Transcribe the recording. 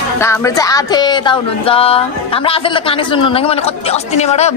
र हाम्रो चाहिँ आथे यता हुनुहुन्छ। हाम्रो आथेले त कानै सुन्नुहुन्न कि, मैले कति अस्ति नैबाट।